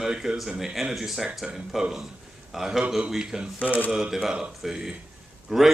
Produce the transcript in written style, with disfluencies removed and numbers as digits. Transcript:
Makers in the energy sector in Poland. I hope that we can further develop the great